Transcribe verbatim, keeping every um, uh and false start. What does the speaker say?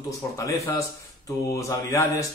Tus fortalezas, tus habilidades.